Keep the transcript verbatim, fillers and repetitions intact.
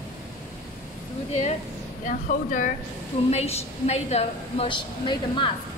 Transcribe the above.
Through there and holder to make, make the, make the mask.